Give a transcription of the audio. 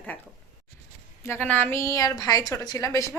থাকো। যখন আমি আর ভাই ছোট ছিলাম, বেশিরভাগ।